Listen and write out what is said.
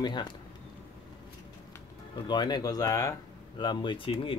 Hạt. Một gói này có giá là 19.000.